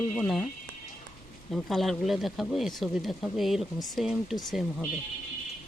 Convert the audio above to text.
বলবো না, আমি কালারগুলো দেখাবো, এই ছবি দেখাবো, এইরকম same to same হবে।